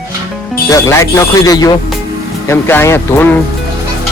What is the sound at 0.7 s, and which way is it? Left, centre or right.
Speech, centre.